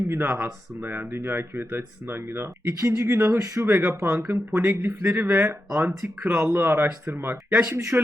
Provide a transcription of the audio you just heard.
Günah aslında, yani dünya hükümeti açısından günah. İkinci günahı şu Vegapunk'ın: poneglifleri ve antik krallığı araştırmak. Ya şimdi şöyle.